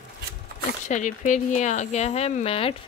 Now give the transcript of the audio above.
अच्छा जी, फिर ये आ गया है मैट।